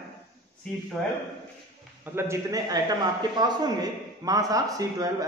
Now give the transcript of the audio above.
C12, मतलब जितने atom आपके पास होंगे, मास of C12।